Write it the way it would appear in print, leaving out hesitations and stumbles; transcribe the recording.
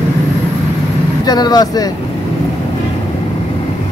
چینل واسطے۔